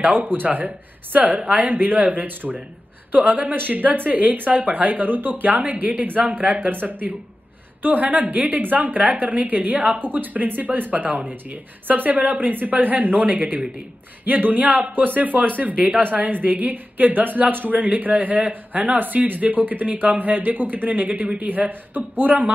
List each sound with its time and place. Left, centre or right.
0.0 s speech: right
2.2 s speech: right